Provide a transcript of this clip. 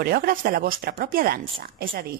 Coreògrafs de la vostra pròpia dansa, és a dir,